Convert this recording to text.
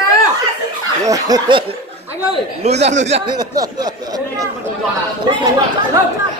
Anh ơi, lùi ra, lùi ra.